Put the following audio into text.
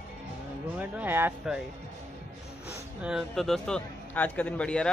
घूंघट में है आज तो भाई। तो दोस्तों आज का दिन बढ़िया रहा।